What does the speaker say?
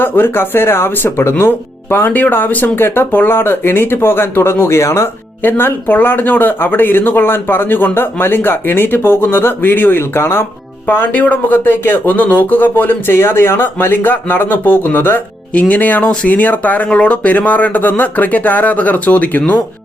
ഒരു കസേര ആവശ്യപ്പെടുന്നു. പാണ്ഡ്യയുടെ ആവശ്യം കേട്ട് പൊള്ളാർഡ് എണീറ്റ് പോകാൻ തുടങ്ങുകയാണ്. എന്നാൽ പൊള്ളാർഡിനോട് അവിടെ ഇരുന്നു കൊള്ളാൻ പറഞ്ഞുകൊണ്ട് മലിംഗ എണീറ്റ് പോകുന്നത് വീഡിയോയിൽ കാണാം. പാണ്ഡ്യയുടെ മുഖത്തേക്ക് ഒന്ന് നോക്കുക പോലും ചെയ്യാതെയാണ് മലിംഗ നടന്നു പോകുന്നത്. ഇങ്ങനെയാണോ സീനിയർ താരങ്ങളോട് പെരുമാറേണ്ടതെന്ന് ക്രിക്കറ്റ് ആരാധകർ ചോദിക്കുന്നു.